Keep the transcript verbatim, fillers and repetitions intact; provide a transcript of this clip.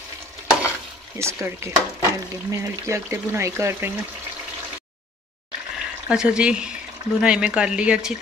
इस करके मैं हल्की अग ते बुनाई कर रही हाँ। अच्छा जी, बुनाई मैं कर ली अच्छी।